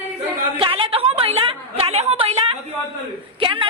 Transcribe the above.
કાલે તો હું બોલ્યા? કાલે હું બોલ્યા? કેમ?